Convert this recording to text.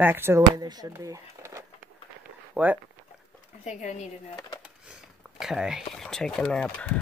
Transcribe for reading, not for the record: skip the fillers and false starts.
Back to the way they should be. What? I think I need a nap. Okay, take a nap.